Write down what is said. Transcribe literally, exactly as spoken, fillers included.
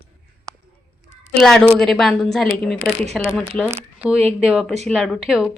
लाडू वगैरे बांधून झाले की मी प्रतीक्षाला म्हटलं, तू एक देवापाशी लाडू ठेव.